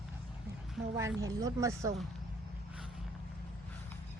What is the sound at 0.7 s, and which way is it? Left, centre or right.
Speech, centre.